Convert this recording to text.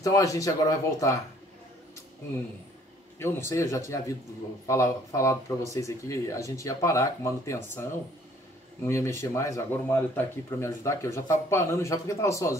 Então a gente agora vai voltar com... Eu não sei, eu já tinha falado para vocês aqui, a gente ia parar com manutenção, não ia mexer mais. Agora o Mário tá aqui para me ajudar, que eu já tava parando já porque tava sozinho.